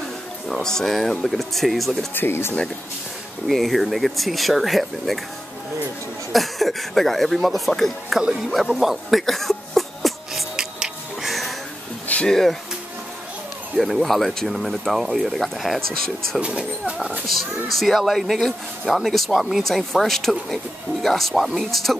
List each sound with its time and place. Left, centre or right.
0.5 s speech: centre
2.1 s speech: left
3.4 s speech: centre
6.3 s speech: centre
8.2 s a sound: centre
12.3 s speech: centre
13.7 s speech: centre
16.3 s speech: centre
17.7 s speech: centre